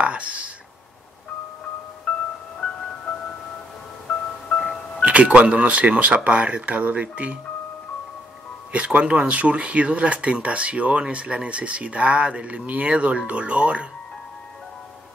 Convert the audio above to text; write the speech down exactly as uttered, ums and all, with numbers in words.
Paz. Y que cuando nos hemos apartado de ti, es cuando han surgido las tentaciones, la necesidad, el miedo, el dolor.